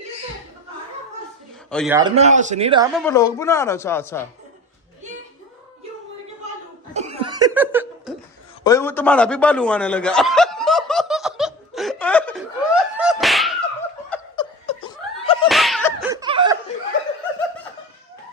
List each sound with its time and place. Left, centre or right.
1.7 s a man's voice: centre
2.0 s a man's voice: centre
3.0 s a woman's voice: centre
7.0 s laughter: centre
8.6 s snicker: centre
14.1 s laughter: centre
15.4 s laughter: centre